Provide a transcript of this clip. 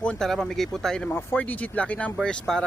Tara, mamigay po tayo ng mga 4-digit lucky numbers para